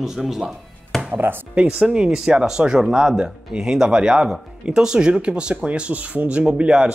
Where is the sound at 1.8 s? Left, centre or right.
Centre.